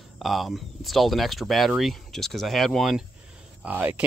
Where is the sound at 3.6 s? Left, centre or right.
Right.